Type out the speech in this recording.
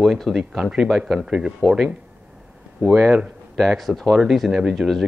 Going through the country by country reporting, where tax authorities in every jurisdiction.